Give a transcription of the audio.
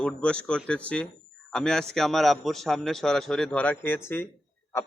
উঠবস করতেছি। আমি আজকে আমার আব্বুর সামনে সরাসরি ধরা খেয়েছি।